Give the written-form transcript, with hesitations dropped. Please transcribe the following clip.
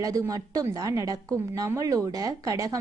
மட்டும்தான் நடக்கும். நம்மளோட கடகம்.